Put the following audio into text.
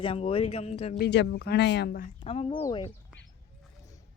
આંબો ઓલી ગમ તો બીજા ઘણા આંબા, આમાં બહુ હોય.